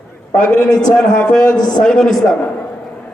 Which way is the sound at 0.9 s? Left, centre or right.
Centre.